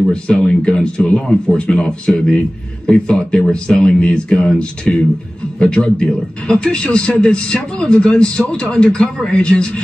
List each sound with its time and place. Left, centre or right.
0.1 s speech: centre